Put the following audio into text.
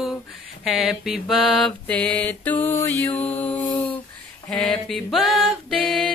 Happy birthday to you. Happy birthday.